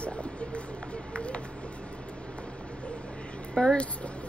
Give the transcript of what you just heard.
So first